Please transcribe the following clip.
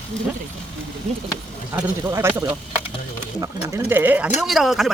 아, 누룽지도 아, 맛있어 보여. 막 그러면 안 되는데. 아니옵니다. 간을.